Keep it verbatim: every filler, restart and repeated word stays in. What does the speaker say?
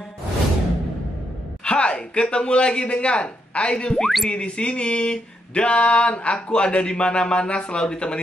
Hai, ketemu lagi dengan Aidil Fikrie di sini dan aku ada di mana-mana selalu ditemani.